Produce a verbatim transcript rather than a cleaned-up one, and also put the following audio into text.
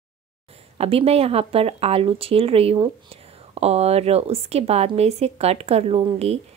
अभी मैं यहाँ पर आलू छील रही हूँ और उसके बाद मैं इसे कट कर लूँगी।